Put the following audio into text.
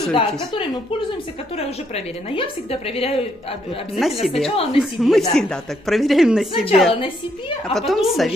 Да, которой мы пользуемся, которая уже проверена. Я всегда проверяю обязательно на себе. Сначала на себе. Мы всегда так проверяем на себе. Сначала на себе, а потом